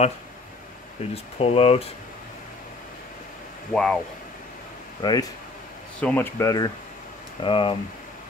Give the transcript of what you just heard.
They just pull out. Wow, right? So much better.